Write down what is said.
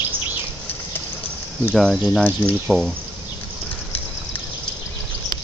Who died in 1984.